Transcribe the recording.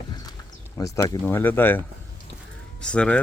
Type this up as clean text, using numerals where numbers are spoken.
Ось так він виглядає всередині.